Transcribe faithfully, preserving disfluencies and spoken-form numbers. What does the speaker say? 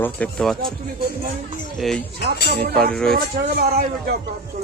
দেখতে পাচ্ছ, এই এই পাড়ে রয়েছে।